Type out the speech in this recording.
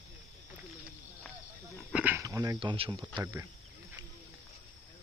অনেক ধন সম্পদ থাকবে।